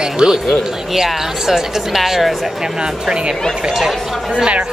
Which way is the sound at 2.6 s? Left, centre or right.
Right.